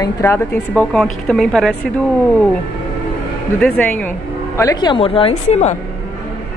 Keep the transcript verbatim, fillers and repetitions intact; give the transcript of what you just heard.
A entrada tem esse balcão aqui que também parece do, do desenho. Olha aqui, amor, lá em cima.